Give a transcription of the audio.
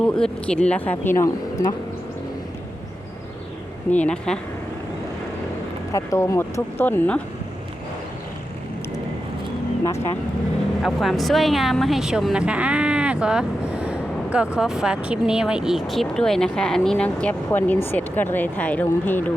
อึดกินแล้วค่ะพี่น้องเนาะ นี่นะคะ ถ้าโตหมดทุกต้นเนาะ นะคะ เอาความสวยงามมาให้ชมนะคะ ก็ขอฝากคลิปนี้ไว้อีกคลิปด้วยนะคะ อันนี้น้องแจ๊บพรวนดินเสร็จก็เลยถ่ายลงให้ดู